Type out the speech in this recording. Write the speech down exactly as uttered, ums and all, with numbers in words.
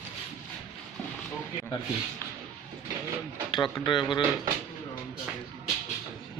Truck driver.